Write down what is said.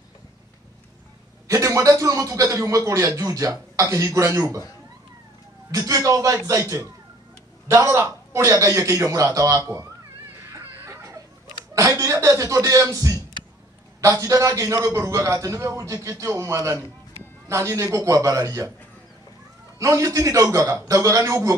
Hĩndĩ ĩmwe ndetirwo nĩ mũtungatĩri ũmwe kũrĩa Juja akĩhingũra nyũmba, ngĩtuĩka over excited ndarora ũrĩa Ngai ekĩire mũrata wakwa. Na hĩndĩ ĩrĩa ndetĩtwo ndĩ MC, ndatindaga ngĩina rwĩmbo rugaga atĩ nĩwe ũnjĩkĩte ũũ Mwathani, na niĩ nĩ ngũkwambararia. No niĩ tini ndaugaga nĩ ũguo.